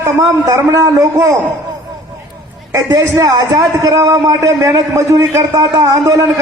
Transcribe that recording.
તમામ ધર્મના લોકો એ દેશને આઝાદ કરાવવા માટે મહેનત મજૂરી કરતા હતા, આંદોલન.